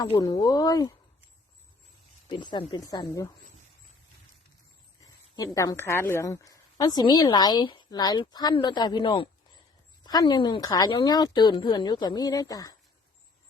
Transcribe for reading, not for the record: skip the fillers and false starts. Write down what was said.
บุญโว้ย เป็นสันเป็นสันอยู่ เห็ดดำขาเหลือง มันสิมีหลายหลายพันธุ์ด้วยจ้าพี่น้อง พันธุ์อย่างหนึ่งขาเงาๆเจินเถื่อนอยู่กับมีได้จ้า